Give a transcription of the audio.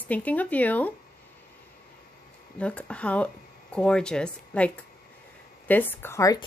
Thinking of You. Look how gorgeous. Like, this card.